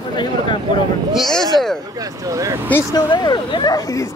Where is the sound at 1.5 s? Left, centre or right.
Centre.